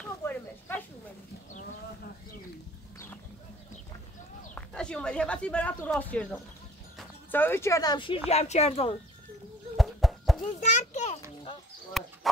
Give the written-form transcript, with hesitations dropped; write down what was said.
خوش اومدی. خوش اومدی. بسی برات راست کردم. سوی کردم، شیر جمع کردم.